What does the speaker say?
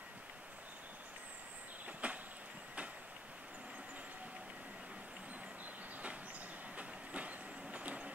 (no speech)